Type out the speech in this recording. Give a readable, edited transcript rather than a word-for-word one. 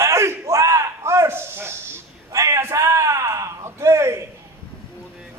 はい、わよし、はい、やさー、オッケー。